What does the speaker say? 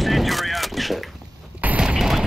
Shit.